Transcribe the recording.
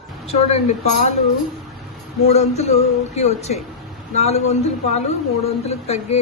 చూడండి, పాలు 3 వంతులకి వచ్చాయి. 4 వంతుల పాలు 3 వంతులకు తగ్గి.